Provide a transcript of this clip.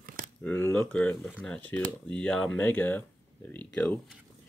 Looker looking at you. Yanmega. There we go.